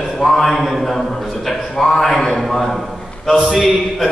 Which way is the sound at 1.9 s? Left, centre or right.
Centre.